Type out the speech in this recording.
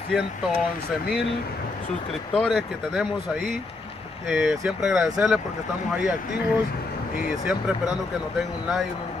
111,000 suscriptores que tenemos ahí. Siempre agradecerles porque estamos ahí activos y siempre esperando que nos den un like, un